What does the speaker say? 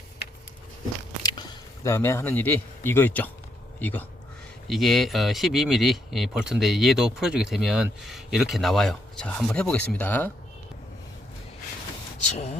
그 다음에 하는 일이 이거 있죠. 이게 12mm 볼트인데 얘도 풀어주게 되면 이렇게 나와요. 자, 한번 해보겠습니다. 자.